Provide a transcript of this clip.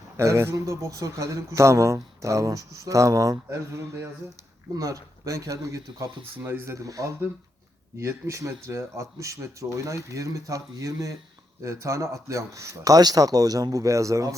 Evet. Erzurum'da boksör Kadir'in kuşları. Tamam. Tanınmış kuşlar. Tamam. Erzurum beyazı. Bunlar ben kendim gittim kapısında izledim, aldım. 70 metre, 60 metre oynayıp 20 tane atlayan kuşlar. Kaç takla hocam bu beyazların? Abi.